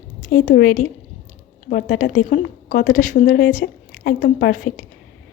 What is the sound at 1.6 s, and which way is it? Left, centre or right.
A woman's voice, left.